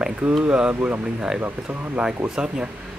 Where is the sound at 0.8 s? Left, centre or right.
Right.